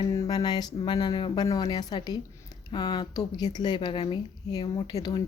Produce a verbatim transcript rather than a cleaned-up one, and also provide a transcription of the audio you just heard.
बनाय बन बनवण्यासाठी तूप घेतलं आहे बघा मी. हे मोठे दोन.